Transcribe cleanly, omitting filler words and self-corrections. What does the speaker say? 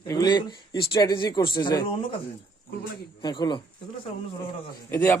এগুলি স্ট্র্যাটেজি করছে যে। অন্য কাজে খুলবো নাকি? হ্যাঁ, খোলো। এগুলো স্যার অন্য ছোটখাটো কাজে। এই যে।